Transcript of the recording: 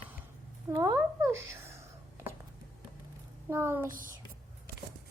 Ne olmuş? Ne olmuş?